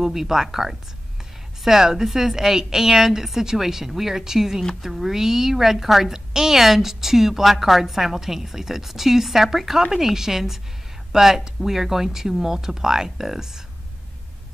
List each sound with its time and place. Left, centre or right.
0.0 s a woman's voice: centre